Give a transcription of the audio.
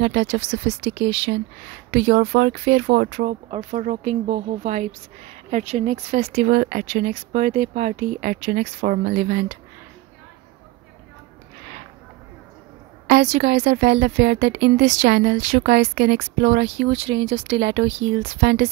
A touch of sophistication to your workwear wardrobe or for rocking boho vibes at your next festival, at your next birthday party, at your next formal event. As you guys are well aware that in this channel you guys can explore a huge range of stiletto heels, fantasy.